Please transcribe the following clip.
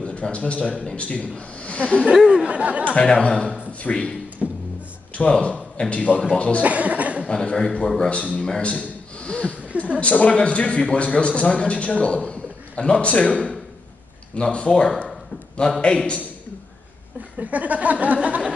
With a transvestite named Stephen. I now have 3 12 empty vodka bottles and a very poor grasp of numeracy. So what I'm going to do for you boys and girls is I'm going to juggle. And not two, not four, not eight.